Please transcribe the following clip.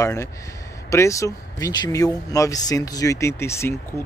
Né? Preço 20.985.